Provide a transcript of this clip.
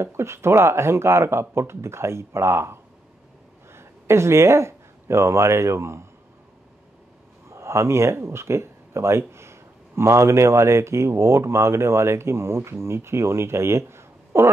कुछ थोड़ा अहंकार का पुट दिखाई पड़ा। इसलिए जो हमारे जो हामी हैं उसके कि भाई मांगने वाले की, वोट मांगने वाले की मूछ नीची होनी चाहिए। उन्होंने।